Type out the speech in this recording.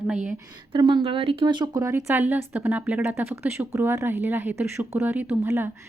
नाही आहे. तर मंगळवारी किंवा शुक्रवारी चाललं असतं, पण आपल्याकडे आता फक्त शुक्रवार राहिलेला आहे. तर शुक्रवारी तुम्हाला